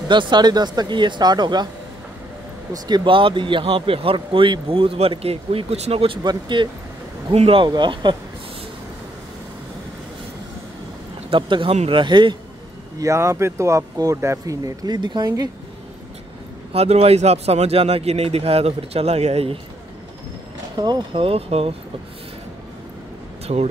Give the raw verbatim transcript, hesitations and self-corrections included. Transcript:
दस साढ़े दस तक ये स्टार्ट होगा। उसके बाद यहाँ पे हर कोई भूत बन के, कोई कुछ ना कुछ बन के घूम रहा होगा। तब तक हम रहे यहाँ पे तो आपको डेफिनेटली दिखाएंगे, अदरवाइज आप समझ जाना कि नहीं दिखाया तो फिर चला गया ये। हो हो हो थोड़ा।